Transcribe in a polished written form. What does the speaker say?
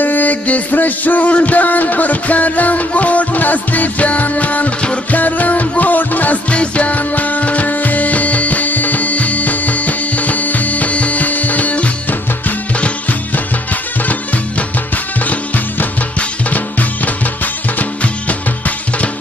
سترګې سره شونډان پر کرم بورډ ناست جانان، پر کرم بورډ ناست جانان.